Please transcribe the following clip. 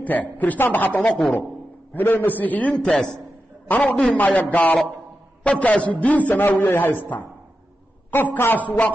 Kirishtaanba xataa uma quuro. Wuxuu leeya masiixiyiintaas anuu dhihi maayo gaalo, dadkaasu diin samaawiyay haystaan. Qofkaasu waa.